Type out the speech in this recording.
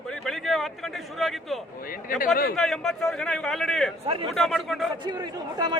ಬೆಳಿಗ್ಗೆ 10 ಗಂಟೆಗೆ ಶುರು ಆಗಿತ್ತು. 70ರಿಂದ 80 ಸಾವಿರ ಜನ ಇವಾಗ ಆಲ್ರೆಡಿ ಊಟ ಮಾಡ್ಕೊಂಡು. ಸಚಿವರು ಇನ್ನು ಊಟ.